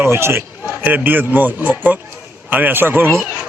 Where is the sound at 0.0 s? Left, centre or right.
Right.